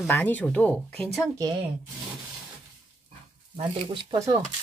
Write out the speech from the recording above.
많이 줘도 괜찮게 만들고 싶어서.